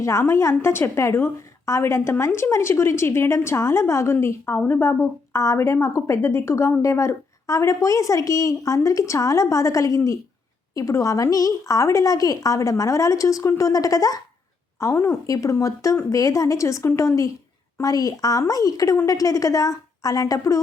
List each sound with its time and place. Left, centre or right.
0.0 s a woman's voice: left
14.8 s a woman's voice: left